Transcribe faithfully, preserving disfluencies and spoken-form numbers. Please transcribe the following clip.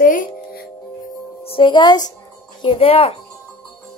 See? See guys? Here they are.